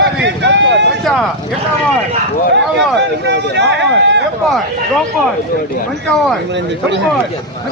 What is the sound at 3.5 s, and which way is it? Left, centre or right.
Speech, right.